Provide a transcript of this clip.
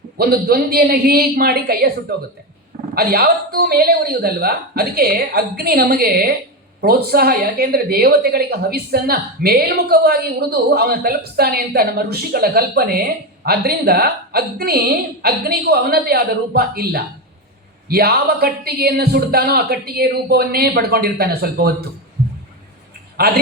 ಒಂದು ದೊಂದಿಯನ್ನು ಹೀಗೆ ಮಾಡಿ ಕೈಯ ಸುಟ್ಟೋಗುತ್ತೆ. ಅದು ಯಾವತ್ತೂ ಮೇಲೆ ಉರಿಯುವುದಲ್ವಾ? ಅದಕ್ಕೆ ಅಗ್ನಿ ನಮಗೆ ಪ್ರೋತ್ಸಾಹ. ಯಾಕೆಂದ್ರೆ ದೇವತೆಗಳಿಗೆ ಹವಿಸ್ಸನ್ನ ಮೇಲ್ಮುಖವಾಗಿ ಉರಿದು ಅವನ ತಲುಪಿಸ್ತಾನೆ ಅಂತ ನಮ್ಮ ಋಷಿಗಳ ಕಲ್ಪನೆ. ಆದ್ರಿಂದ ಅಗ್ನಿಗೂ ಅವನದೇ ಆದ ರೂಪ ಇಲ್ಲ. ಯಾವ ಕಟ್ಟಿಗೆಯನ್ನು ಸುಡ್ತಾನೋ ಆ ಕಟ್ಟಿಗೆ ರೂಪವನ್ನೇ ಪಡ್ಕೊಂಡಿರ್ತಾನೆ ಸ್ವಲ್ಪ ಹೊತ್ತು. ಆದ್ರಿಂದ.